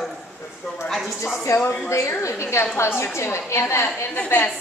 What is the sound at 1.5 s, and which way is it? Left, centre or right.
Speech, left.